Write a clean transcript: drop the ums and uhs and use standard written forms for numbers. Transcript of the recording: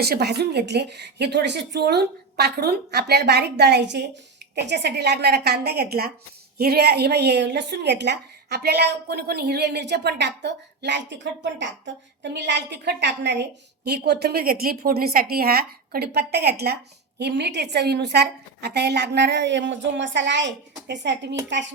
थोडेसे भाजून घेतले. हे थोडेसे चोळून पाखडून आपल्याला बारीक दळायचे. त्याच्यासाठी लागणारा कांदा घेतला, हिरव्या हे लसूण घेतला. आपल्याला कोणी कोणी हिरव्या मिरच्या पण टाकतं, लाल तिखट पण टाकतं, तर मी लाल तिखट टाकणार आहे. ही कोथिंबीर घेतली फोडणीसाठी, हा कढीपत्ता घेतला, हे मीठ आहे चवीनुसार. आता हे लागणारं जो मसाला आहे त्यासाठी मी काश्मीर.